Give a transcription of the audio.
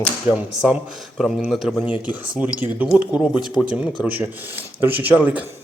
Прям сам, прям не треба ніяких слуриків і доводку робити потім. Ну, коротше, Чарлік.